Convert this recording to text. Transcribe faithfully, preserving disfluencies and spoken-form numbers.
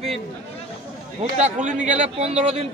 দিন ভুট্টা খুলে নিয়ে গেলে পনেরো দিন।